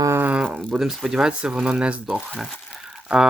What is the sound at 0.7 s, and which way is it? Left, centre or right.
Speech, centre.